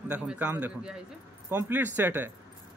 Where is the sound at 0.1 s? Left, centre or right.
Centre.